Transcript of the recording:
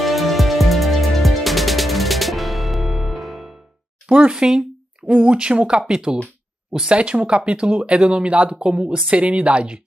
Por fim, o último capítulo. O sétimo capítulo é denominado como Serenidade.